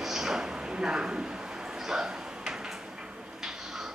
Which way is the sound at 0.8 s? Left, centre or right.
Centre.